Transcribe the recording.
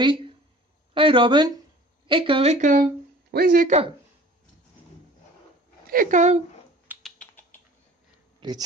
Hey Robin. Echo, Echo. Where's Echo? Echo. Let's